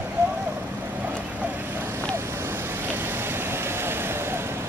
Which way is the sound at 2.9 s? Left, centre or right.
Right.